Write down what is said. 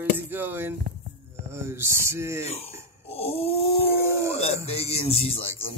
Where's he going? Oh shit. Oh, that biggins. He's like, let